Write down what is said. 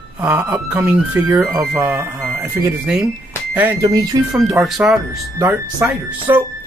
Upcoming figure of, I forget his name, and Dimitri from Darksiders. So,